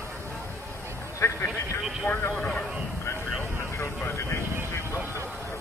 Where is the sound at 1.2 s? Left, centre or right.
Left.